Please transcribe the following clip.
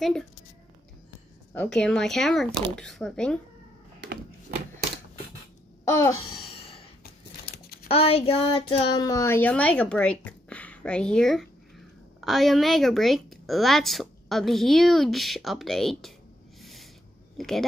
Okay, my camera keeps flipping. Oh, I got a Omega Break right here. A Omega Break. That's a huge update. Look at